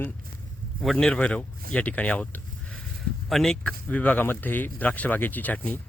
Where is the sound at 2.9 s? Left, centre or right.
Centre.